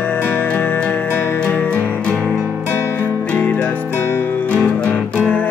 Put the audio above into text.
Lead us to a place.